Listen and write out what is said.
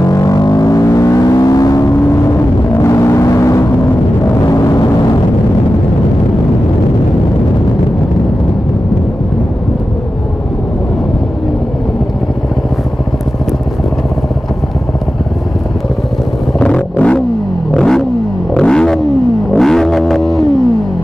(no speech)